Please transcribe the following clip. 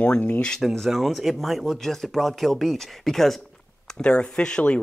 More niche than zones, it might look just at Broadkill Beach because they're officially